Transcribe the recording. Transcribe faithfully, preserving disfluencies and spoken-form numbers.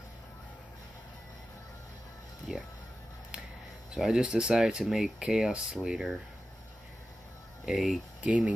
Yeah. So I just decided to make Kaossilator a gaming